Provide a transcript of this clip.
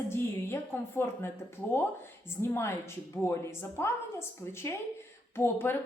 Задіює комфортне тепло, знімаючи болі і запалення з плечей, попереку.